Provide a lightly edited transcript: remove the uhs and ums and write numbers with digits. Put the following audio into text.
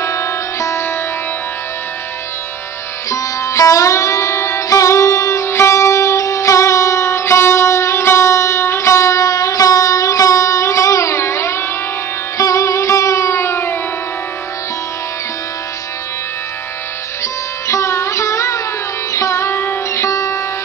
(no speech)